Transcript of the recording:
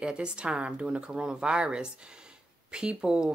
At this time during the coronavirus, people